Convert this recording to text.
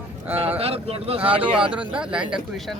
ಅದರಿಂದ land acquisition.